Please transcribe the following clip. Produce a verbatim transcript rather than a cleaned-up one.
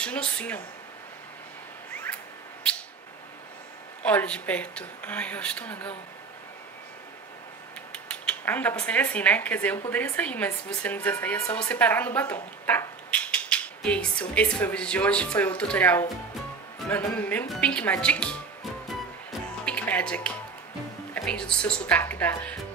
Assim, ó. Olha de perto. Ai, eu acho tão legal. Ah, não dá pra sair assim, né? Quer dizer, eu poderia sair, mas se você não quiser sair, é só você parar no batom, tá? E é isso. Esse foi o vídeo de hoje. Foi o tutorial... Meu nome mesmo? Pink Magic? Pink Magic. Depende do seu sotaque da